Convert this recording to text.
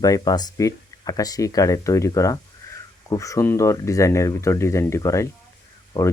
By 5 fit আকাশি কাঠের তৈরি করা, খুব সুন্দর ডিজাইনের ভিতর ডিজাইনটি করাই।